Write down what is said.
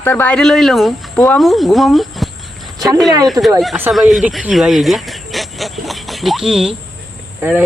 তার বাইরে লইলাম, পোয়ামু, ঘুমামু, শান্তি লাগে তো ভাই। আচ্ছা ভাই, এইটা কি ভাই? এইটা এটা কি? এটা?